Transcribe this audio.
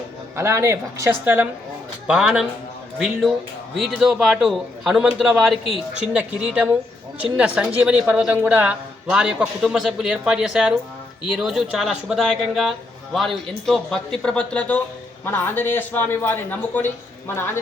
అలానే వక్షస్థలం, బాణం, విల్లు, వీటితో పాటు హనుమంతుల వారికి చిన్న కిరీటము, చిన్న సంజీవని పర్వతం కూడా వారి యొక్క కుటుంబ సభ్యులు ఏర్పాటు చేశారు. ఈరోజు చాలా శుభదాయకంగా వారు ఎంతో భక్తి ప్రపత్తులతో మన ఆంజనేయ స్వామి వారిని నమ్ముకొని మన.